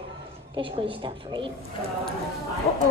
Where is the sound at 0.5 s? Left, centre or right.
Centre.